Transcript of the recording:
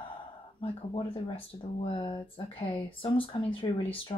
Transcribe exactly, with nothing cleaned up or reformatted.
Michael, what are the rest of the words? Okay, song's coming through really strong.